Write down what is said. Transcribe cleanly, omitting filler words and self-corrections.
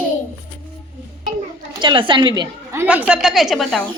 ચલો સાનવી બેન, પગ શબ્દ કઈ છે બતાવો.